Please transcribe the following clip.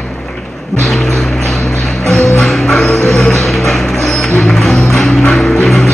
(no speech)